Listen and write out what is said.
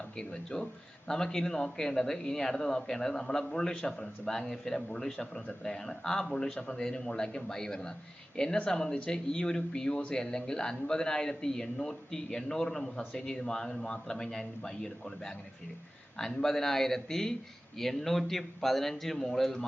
Mark ചെയ്ത് വെച്ചു. നമുക്കിനി നോക്കേണ്ടത്, ഇനി അടുത്ത് നോക്കേണ്ടത് നമ്മളെ bullish reference, bank നിഫ്റ്റിയിലെ bullish reference എത്രയാണ്, ആ ബുള്ളിഷ് റെഫറൻസ് ഏതിന് മുകളിലായിരിക്കും ബൈ വരുന്നത്. എന്നെ സംബന്ധിച്ച് ഈ ഒരു POC അല്ലെങ്കിൽ 50,800-ന് സസ്റ്റെയിൻ ചെയ്ത് വാങ്ങാൻ മാത്രമേ ഞാൻ ബൈ എടുക്കുള്ളൂ. ബാങ്ക് നിഫ്റ്റിയിൽ 50,815-ന് മുകളിൽ.